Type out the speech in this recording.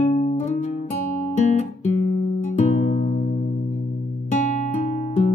(no speech)